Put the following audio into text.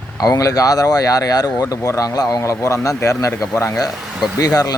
அவங்களுக்கு ஆதரவாக யார் யார் ஓட்டு போடுறாங்களோ அவங்கள பூரா தான் தேர்ந்தெடுக்க போகிறாங்க. இப்போ பீகாரில்.